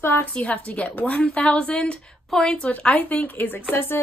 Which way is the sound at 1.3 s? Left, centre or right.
Centre.